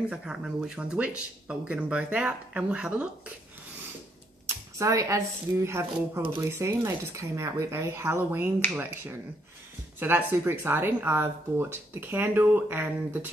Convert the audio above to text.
I can't remember which one's which, but we'll get them both out and we'll have a look. So as you have all probably seen, they just came out with a Halloween collection. So that's super exciting. I've bought the candle and the